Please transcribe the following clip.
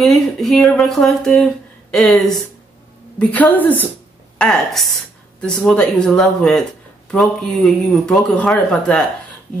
Here, my collective, is because of this ex, this one that you was in love with, broke you and you were broken hearted about that.